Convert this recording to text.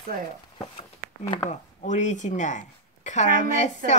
이거 오리지널 카라멜.